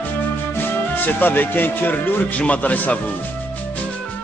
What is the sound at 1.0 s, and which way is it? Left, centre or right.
A man's voice, left.